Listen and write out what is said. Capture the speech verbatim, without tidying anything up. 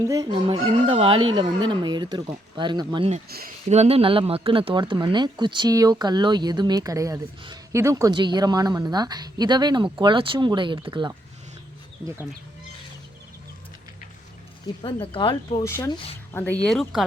வந்து நம்ம இந்த வாளியில் வந்து நம்ம எடுத்திருக்கோம் பாருங்கள் மண். இது வந்து நல்ல மக்குன தோட்டத்து மண், குச்சியோ கல்லோ எதுவுமே கிடையாது. இதுவும் கொஞ்சம் ஈரமான மண் தான். இதவே நம்ம குழச்சும் கூட எடுத்துக்கலாம். இங்கே கண்ணு, இப்போ இந்த கால் போர்ஷன் அந்த எரு கல.